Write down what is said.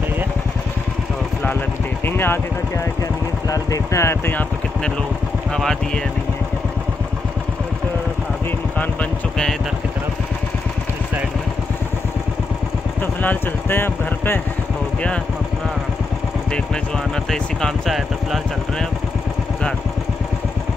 है। तो फिलहाल अभी देखेंगे आगे का क्या है क्या नहीं है। फिलहाल देखने आए थे यहाँ पे कितने लोग, आबादी है नहीं है क्या है। कुछ काफ़ी मकान बन चुके हैं इधर की तरफ इस साइड में। तो फिलहाल चलते हैं अब घर पे, हो गया अपना देखने जो आना था, इसी काम से आया था। फिलहाल चल रहे हैं अब घर।